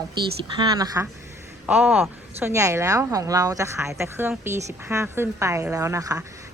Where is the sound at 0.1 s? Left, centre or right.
Centre.